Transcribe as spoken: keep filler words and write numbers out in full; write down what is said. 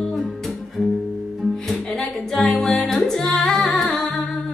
And I can die when I'm down.